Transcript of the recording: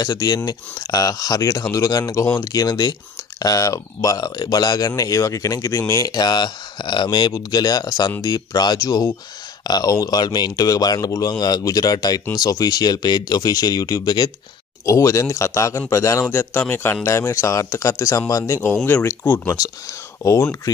තියෙන්නේ හරියට හඳුනගන්නේ කොහොමද කියන දේ බලාගන්න ඒ වගේ කෙනෙක්. ඉතින් මේ පුද්ගලයා සංදීප් රාජු. ඔහු ඔයාලට මේ ඉන්ටර්විව් එක බලන්න පුළුවන් Gujarat Titans official page, official YouTube එකෙත්. ඔහු එතෙන්දි කතා කරන ප්‍රධානම දෙයක් තමයි මේ කණ්ඩායමේ සාර්ථකත්වය සම්බන්ධයෙන් ඔවුන්ගේ රික්‍රූට්මන්ට්ස්. ඔවුන්.